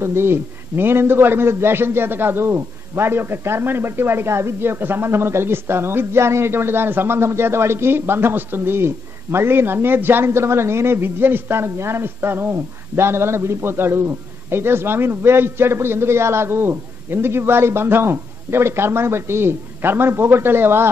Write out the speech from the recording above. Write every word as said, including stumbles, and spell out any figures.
ఉంటుంది. నేనెందుకు వాడి మీద ద్వేషం చేత కాదు, వాడి యొక్క కర్మని బట్టి వాడికి ఆ విద్య యొక్క సంబంధమును కలిగిస్తాను. విద్య అనేటువంటి దాని సంబంధము చేత వాడికి బంధం వస్తుంది. మళ్ళీ నన్నే ధ్యానించడం వల్ల నేనే విద్యనిస్తాను, జ్ఞానం ఇస్తాను, దాని వలన విడిపోతాడు. అయితే స్వామి నువ్వే ఇచ్చేటప్పుడు ఎందుకు అలాగు, ఎందుకు ఇవ్వాలి బంధం అంటే వాడి కర్మని బట్టి. కర్మని పోగొట్టలేవా?